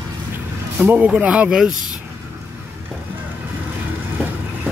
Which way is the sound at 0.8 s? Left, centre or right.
Centre.